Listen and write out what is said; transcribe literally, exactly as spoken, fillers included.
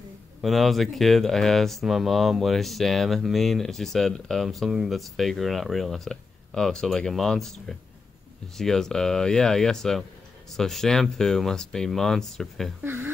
When I was a kid, I asked my mom what a sham mean, and she said, um, something that's fake or not real. And I said, oh, so like a monster. And she goes, uh, yeah, I guess so. So shampoo must be monster poo.